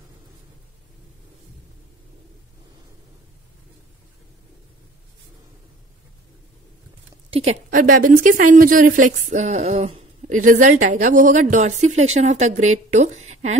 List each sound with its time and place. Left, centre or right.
7.2 s a woman's voice: right